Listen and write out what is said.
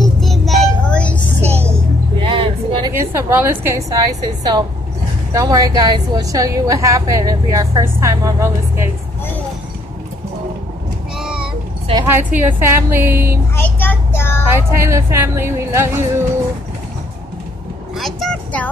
Yes, we're gonna get some roller skates, Isis. So don't worry, guys. We'll show you what happened. It'll be our first time on roller skates. Say hi to your family. Hi, Toto. Hi, Taylor family. We love you. Hi, Toto.